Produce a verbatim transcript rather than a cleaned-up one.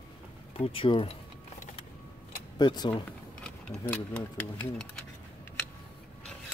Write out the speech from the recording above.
Put your Petzl, I have it right over here.